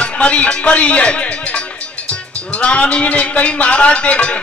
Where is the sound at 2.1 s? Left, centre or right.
Left.